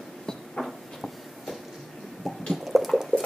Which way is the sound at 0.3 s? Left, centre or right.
Centre.